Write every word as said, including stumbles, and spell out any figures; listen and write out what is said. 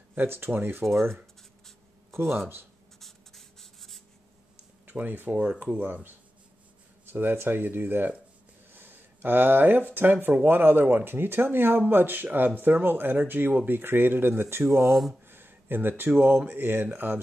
That's twenty-four coulombs. twenty-four coulombs. So that's how you do that. Uh, I have time for one other one. Can you tell me how much um, thermal energy will be created in the two ohm, in the two ohm in um,